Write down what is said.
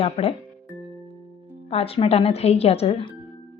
આપણે. 5 મિનિટ આને થઈ ગયા છે.